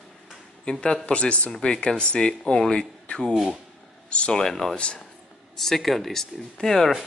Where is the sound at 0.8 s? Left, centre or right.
Centre.